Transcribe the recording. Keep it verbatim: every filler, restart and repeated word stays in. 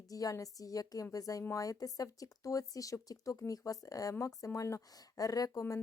Діяльності, яким ви займаєтеся в Тіктоці, щоб Тікток міг вас максимально рекомендувати.